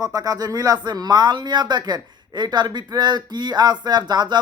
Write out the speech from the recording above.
কথা কাজে মিল আছে। মাল নিয়ে দেখেন এটার ভিতরে কি আছে আর যা যা।